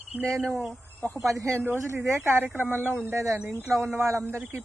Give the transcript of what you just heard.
నేను ఒక 15 రోజులు ఇదే కార్యక్రమంలో ఉండేదాన్ని. ఇంట్లో ఉన్న వాళ్ళందరికీ.